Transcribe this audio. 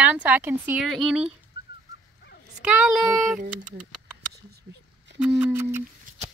Down so I can see her, Annie. Skylar.